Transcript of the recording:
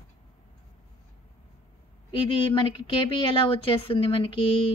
ఇది మనకి కేబీ ఎలా వచ్చేస్తుంది మనకి?